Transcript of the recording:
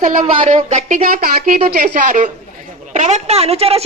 వారు గట్టిగా తాకీదు చేశారు. ప్రవక్త అనుచర.